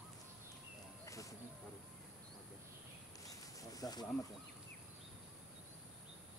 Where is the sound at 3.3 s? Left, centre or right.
Left.